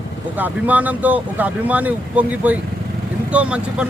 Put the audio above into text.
ఒక అభిమానంతో ఒక అభిమాని ఉప్పొంగిపోయి ఎంతో మంచి పనులు.